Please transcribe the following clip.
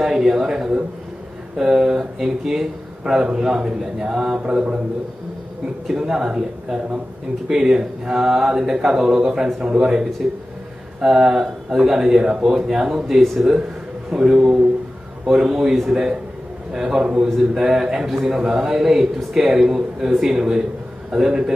Idea എന്ന് പറയുന്നത് എനിക്ക് പ്രേതപ്പടങ്ങൾ കാണാൻ പറ്റില്ല. ഞാൻ പ്രേതപ്പടങ്ങൾ മിക്കതും കാണാറില്ല, കാരണം എനിക്ക് പേടിയാണ്. ഞാൻ അതിന്റെ കഥകളൊക്കെ ഫ്രണ്ട്സിനോട് പറയിപ്പിച്ച് അത് കാണുക ചെയ്യാറ്. അപ്പോൾ ഞാൻ ഉദ്ദേശിച്ചത് ഓരോ മൂവീസിലെ ഹൊറർ മൂവീസിലെ എൻട്രി സീനുണ്ട്, അതാണ് അതിലെ ഏറ്റവും സ്കേറി സീനുകൾ വരും. അത് കണ്ടിട്ട്.